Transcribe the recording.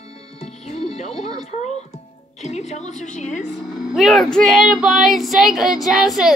You know her, Pearl? Can you tell us who she is? We were created by Sega Genesis.